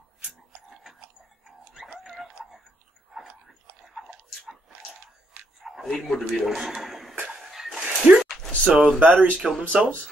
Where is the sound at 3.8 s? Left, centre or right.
Centre.